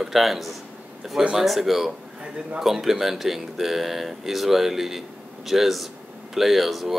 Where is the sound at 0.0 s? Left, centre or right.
Centre.